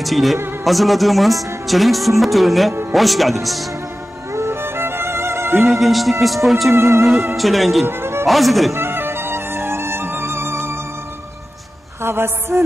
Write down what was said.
Ile hazırladığımız çelenk sunma törenine hoş geldiniz. Ünye Gençlik ve Spor İlçe Müdürlüğü Çelengi arz ederim. Havası.